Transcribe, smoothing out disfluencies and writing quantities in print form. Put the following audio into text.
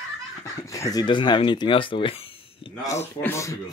Because he doesn't have anything else to wear. No, that was 4 months ago.